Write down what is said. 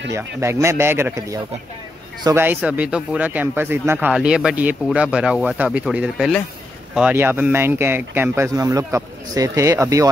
दिया बैग में, बैग रख दिया। Okay so guys अभी तो पूरा कैंपस इतना खाली है, बट ये पूरा भरा हुआ था अभी थोड़ी देर पहले। और यहाँ पे मेन कैंपस में हम लोग कब से थे, अभी।